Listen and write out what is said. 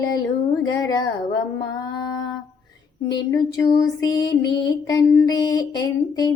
నిన్ను చూసి నీ తండ్రి ఎంత.